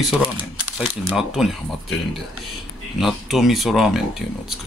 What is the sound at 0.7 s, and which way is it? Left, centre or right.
Speech, centre.